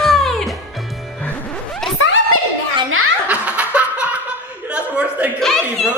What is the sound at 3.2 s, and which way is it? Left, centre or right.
Snicker, centre.